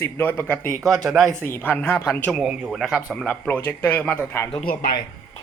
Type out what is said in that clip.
10 โดยปกติก็จะได้ 4,000 5,000 ชั่วโมงอยู่นะครับสำหรับโปรเจคเตอร์มาตรฐานทั่วๆไป